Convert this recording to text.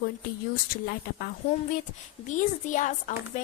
Going to use to light up our home with. These diyas are very